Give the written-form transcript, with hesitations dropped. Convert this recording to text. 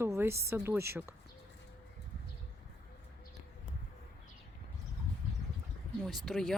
Весь садочок. Ось троянда.